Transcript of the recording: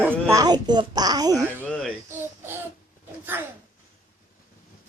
อบตาย เกือบตาย ได้เว้ย